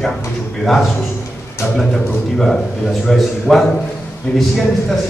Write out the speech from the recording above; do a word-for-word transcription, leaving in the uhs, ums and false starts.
Campo hecho pedazos, la planta productiva de la ciudad es igual. Me decían estas